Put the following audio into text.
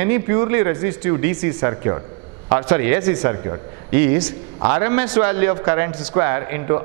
Any purely resistive DC circuit, or sorry, AC circuit, is RMS value of current square into